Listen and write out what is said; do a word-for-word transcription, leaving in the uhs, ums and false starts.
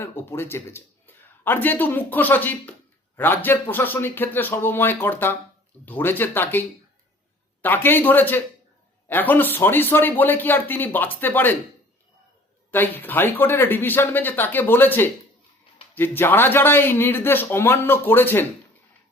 ওপরে চেপেছে। আর যেহেতু মুখ্য সচিব রাজ্যের প্রশাসনিক ক্ষেত্রে সর্বময় কর্তা, ধরেছে তাকেই, তাকেই ধরেছে। এখন সরি সরি বলে কি আর তিনি বাঁচতে পারেন? তাই হাইকোর্টের ডিভিশন বেঞ্চে তাকে বলেছে যে যারা যারা এই নির্দেশ অমান্য করেছেন।